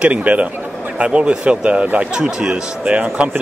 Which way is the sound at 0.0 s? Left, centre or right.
Right.